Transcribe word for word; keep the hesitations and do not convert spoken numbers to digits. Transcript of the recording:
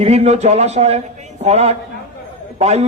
বিভিন্ন জলাশয় ভরাট, বায়ু।